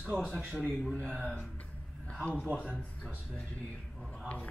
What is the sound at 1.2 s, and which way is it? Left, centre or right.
A man's voice, centre.